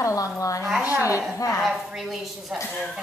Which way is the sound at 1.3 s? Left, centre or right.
Left.